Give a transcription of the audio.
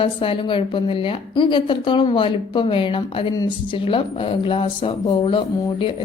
ഗ്ലാസ്സായാലും കുഴപ്പമൊന്നുമില്ല. നിങ്ങൾക്ക് എത്രത്തോളം വലുപ്പം വേണം അതിനനുസരിച്ചിട്ടുള്ള ഗ്ലാസ്സോ ബൗളോ മൂടിയോ.